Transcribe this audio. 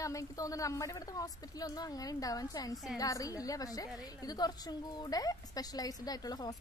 എനിക്ക് തോന്നുന്നു നമ്മുടെ ഇവിടുത്തെ ഹോസ്പിറ്റലൊന്നും അങ്ങനെ ഉണ്ടാവാൻ ചാൻസ് ഇല്ല, അറിയില്ല. പക്ഷെ ഇത് കുറച്ചും കൂടെ സ്പെഷ്യലൈസ്ഡ് ആയിട്ടുള്ള.